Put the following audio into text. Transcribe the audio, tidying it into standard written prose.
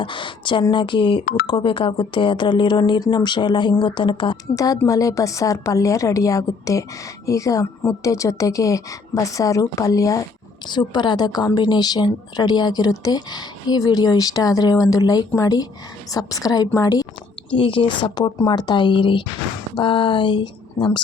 ಚೆನ್ನಾಗಿ ಹುರ್ಕೋಬೇಕಾಗುತ್ತೆ, ಅದರಲ್ಲಿರೋ ನೀರಿನಂಶ ಎಲ್ಲ ಹಿಂಗೋ ತನಕ. ಇದಾದಮೇಲೆ ಬಸ್ಸಾರು ಪಲ್ಯ ರೆಡಿಯಾಗುತ್ತೆ. ಈಗ ಮುದ್ದೆ ಜೊತೆಗೆ ಬಸ್ಸಾರು ಪಲ್ಯ ಸೂಪರಾದ ಕಾಂಬಿನೇಷನ್ ರೆಡಿಯಾಗಿರುತ್ತೆ. ಈ ವಿಡಿಯೋ ಇಷ್ಟ ಆದರೆ ಒಂದು ಲೈಕ್ ಮಾಡಿ, ಸಬ್ಸ್ಕ್ರೈಬ್ ಮಾಡಿ, ಹೀಗೆ ಸಪೋರ್ಟ್ ಮಾಡ್ತಾಯಿರಿ. ಬಾಯ್, ನಮಸ್ಕಾರ.